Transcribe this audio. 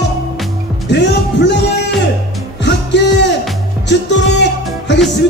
대형 플랜을 함께 짓도록 하겠습니다.